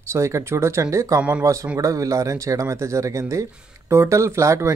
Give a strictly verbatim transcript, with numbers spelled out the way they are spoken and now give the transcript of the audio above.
So ఇక్కడ చూడొచ్చండి, common washroom కూడా వీళ్ళు అరేంజ్ చేయడం అయితే జరిగింది. Total flat.